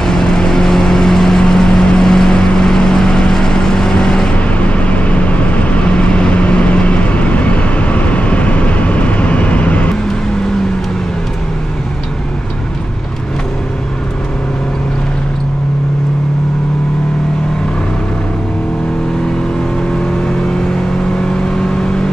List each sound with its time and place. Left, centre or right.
0.0 s vehicle: centre
4.5 s vehicle: left